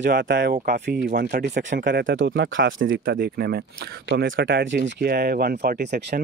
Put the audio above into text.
जो आता है वो काफ़ी 130 सेक्शन का रहता है, तो उतना खास नहीं दिखता देखने में। तो हमने इसका टायर चेंज किया है 140 सेक्शन।